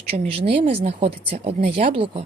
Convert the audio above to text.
Що між ними знаходиться одне яблуко.